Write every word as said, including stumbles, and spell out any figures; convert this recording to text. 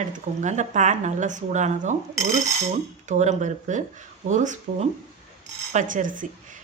எடுத்துக்கோங்க. அந்த பேன் நல்லா சூடானதும் ஒரு ஸ்பூன் துவரம்பருப்பு, ஒரு ஸ்பூன் பச்சரிசி.